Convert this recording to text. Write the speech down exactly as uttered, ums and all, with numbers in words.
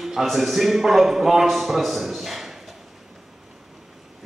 As a symbol of God's presence.